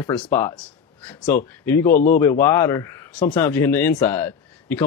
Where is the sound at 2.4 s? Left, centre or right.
Centre.